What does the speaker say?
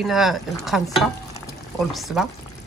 هنا القنصه والبصله.